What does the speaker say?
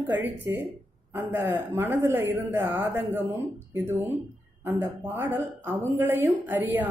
கழித்து அந்த மனதில் இருந்த ஆதங்கமும் இதுவும் அந்த பாடல் அவங்களையும் அறியாமல்.